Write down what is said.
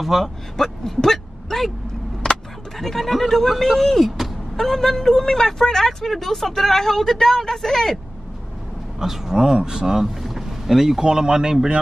But like, bro, but that ain't got nothing to do with me. That don't have nothing to do with me. My friend asked me to do something and I hold it down. That's it. That's wrong, son. And then you calling my name, Brittany.